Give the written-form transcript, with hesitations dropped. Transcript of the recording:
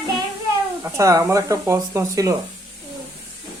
আচ্ছা, আমার একটা প্রশ্ন ছিল।